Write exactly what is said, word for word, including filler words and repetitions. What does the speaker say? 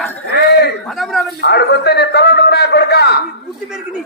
ఏయ్, పదమురా. ఆడికొస్తే నీ తల ఉండదు నా కొడుక. గుడ్డు పెరిగి నీ.